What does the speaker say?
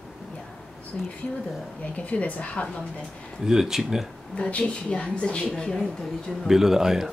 Yeah. So you feel the, yeah, you can feel there's a hard lump there. Is it the cheek there? The cheek, yeah, the cheek here. Below the eye.